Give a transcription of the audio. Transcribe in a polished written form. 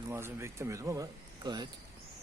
Bir malzeme beklemiyordum ama gayet.